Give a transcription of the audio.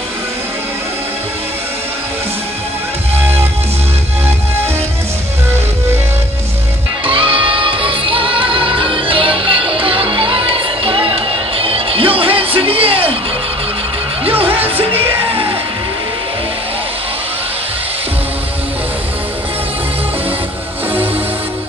Your hands in the air! Your hands in the air!